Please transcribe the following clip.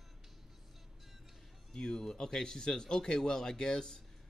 You okay? She says, okay, well, I guess.